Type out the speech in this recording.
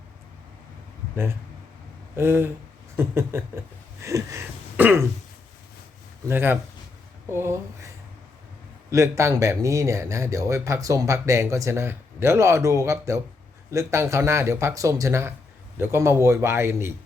นะ เออ นะครับ โอ้ เลือกตั้งแบบนี้เนี่ยนะเดี๋ยวพรรคส้มพรรคแดงก็ชนะ เดี๋ยวรอดูครับเดี๋ยวเลือกตั้งคราวหน้าเดี๋ยวพรรคส้มชนะ เดี๋ยวก็มาโวยวายกันอีก